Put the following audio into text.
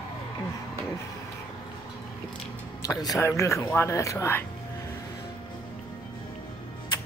I'm sorry, I'm drinking water, that's why.